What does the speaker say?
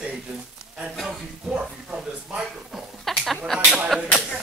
Agents and come deport me from this microphone when I violate the